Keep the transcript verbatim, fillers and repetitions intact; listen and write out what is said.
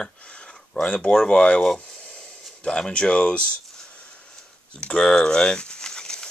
Right on the border of Iowa. Diamond Joe's. Grr, right?